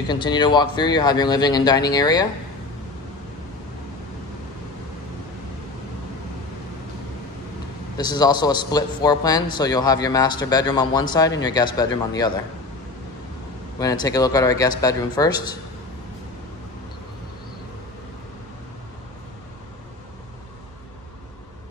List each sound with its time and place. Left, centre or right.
0.1 s a man's voice: centre
8.0 s a man's voice: centre
13.7 s a man's voice: centre